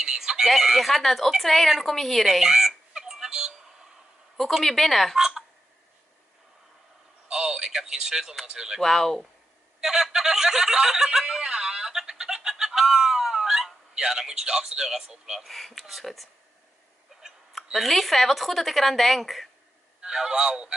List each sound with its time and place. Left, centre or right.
0.0 s chicken: centre
0.5 s a woman's voice: centre
2.2 s music: centre
4.4 s a woman's voice: centre
5.1 s speech: centre
7.2 s a sound: right
8.5 s speech: centre
8.8 s a woman's voice: centre
9.8 s snicker: centre
15.4 s a woman's voice: centre
17.1 s a sound: centre
17.7 s a woman's voice: centre
20.0 s a man's voice: centre